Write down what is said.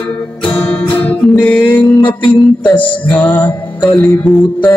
Ning mapintas nga kalibutan.